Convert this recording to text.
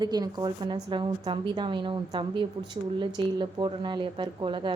எதுக்கு எனக்கு கால் பண்ண சொல்கிறாங்க. உன் தம்பி தான் வேணும், உன் தம்பியை பிடிச்சி உள்ளே ஜெயிலில் போடுறனா இல்லையா பாரு கொலைகார.